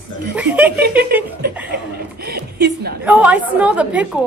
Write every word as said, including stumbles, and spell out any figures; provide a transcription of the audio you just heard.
He's not. Oh, I smell the pickle.